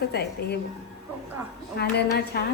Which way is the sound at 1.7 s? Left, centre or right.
Left.